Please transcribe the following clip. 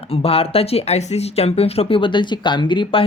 भारताची ICC champions ट्रॉफीबद्दलची कामगिरी पाहिली.